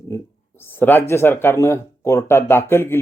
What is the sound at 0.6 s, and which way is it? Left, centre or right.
Speech, left.